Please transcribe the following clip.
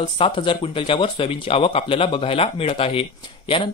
7,000 क्विंटलच्या वर सोयाबीनची आवक आपल्याला बघायला मिळत आहे. यानंतर.